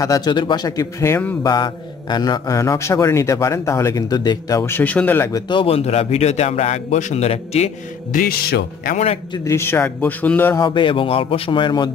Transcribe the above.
খাতার চতুর্পাশে একটি ফ্রেম বা নকশা করে নিতে পারেন, তাহলে কিন্তু দেখতে অবশ্যই সুন্দর লাগবে। তো বন্ধুরা, ভিডিওতে আমরা আঁকবো সুন্দর একটি দৃশ্য, এমন একটি দৃশ্য আঁকবো সুন্দর হবে এবং অল্প সময়ের মধ্যে।